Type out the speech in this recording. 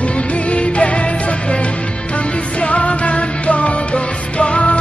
Universo que ambicionan todos.